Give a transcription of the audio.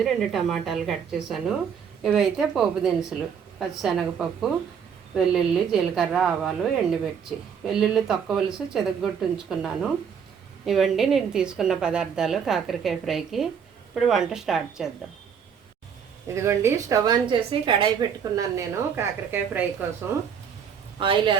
2 టమాటాలు కట్ చేశాను. ఇవైతే పోపు దినుసులు: పచ్చిశనగపప్పు, వెల్లుల్లి, జీలకర్ర, ఆవాలు, ఎండుమిర్చి. వెల్లుల్లి తక్కువ వలసి చెదగొట్టి ఉంచుకున్నాను. ఇవండి నేను తీసుకున్న పదార్థాలు కాకరకాయ ఫ్రైకి. ఇప్పుడు వంట స్టార్ట్ చేద్దాం. ఇదిగోండి, స్టవ్ ఆన్ చేసి కడాయి పెట్టుకున్నాను నేను కాకరకాయ ఫ్రై కోసం. ఆయిల్.